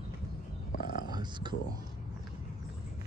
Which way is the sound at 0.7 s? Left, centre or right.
Left.